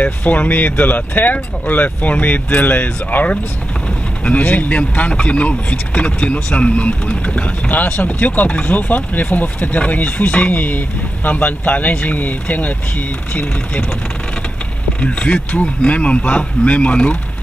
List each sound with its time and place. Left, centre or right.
0.0 s speech: left
15.0 s speech: left